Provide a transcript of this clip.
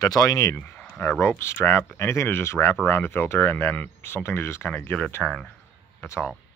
That's all you need. A rope, strap, anything to just wrap around the filter, and then something to just kind of give it a turn. That's all.